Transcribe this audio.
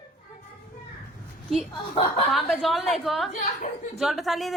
কি পাম্পে জল নেই গো, জলটা চালিয়ে দে।